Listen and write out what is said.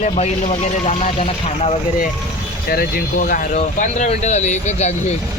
बैल वगैरे जाणार, त्यांना खाना वगैरे, शरद जिंको का हारो. 15 मिनिटं झाली एकच जागी.